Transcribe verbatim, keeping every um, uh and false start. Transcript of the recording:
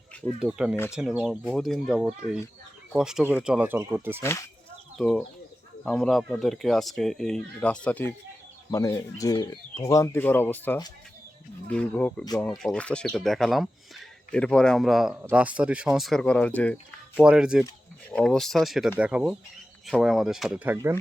উদ্যোগটা নিয়েছেন এবং বহুদিন যাবৎ এই কষ্ট করে চলাচল করতেছেন। তো আমরা আপনাদেরকে আজকে এই রাস্তাটির মানে যে ভোগান্তিকর অবস্থা, দুর্ভোগজনক অবস্থা সেটা দেখালাম। এরপরে আমরা রাস্তাটি সংস্কার করার যে পরের যে অবস্থা সেটা দেখাবো। সবাই আমাদের সাথে থাকবেন।